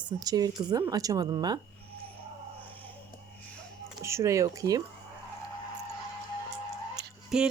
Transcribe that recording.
Çevir kızım. Açamadım ben. Şuraya okuyayım.